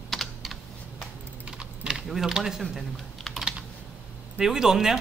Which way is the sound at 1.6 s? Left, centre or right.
Centre.